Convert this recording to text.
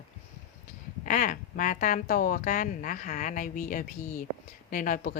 อ่ะมาตามต่อกันนะคะใน VIP ในนอยปก